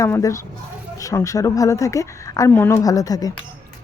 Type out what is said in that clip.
আমাদের সংসারও ভালো থাকে আর মনও ভালো থাকে।